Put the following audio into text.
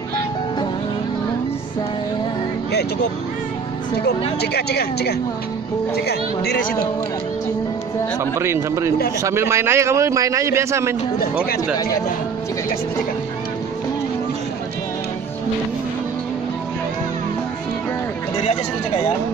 Oke, cukup. Cukup. Cika, Cika, Cika. Cika, berdiri situ. Samperin, samperin. Sambil main aja kamu, main aja biasa main. Udah, Cika, udah. Cika, Cika, Cika, situ, Cika. Berdiri aja situ, Cika ya.